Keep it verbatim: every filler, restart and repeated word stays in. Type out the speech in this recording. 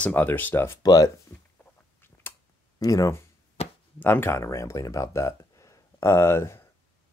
Some other stuff, but, you know, I'm kind of rambling about that. Uh,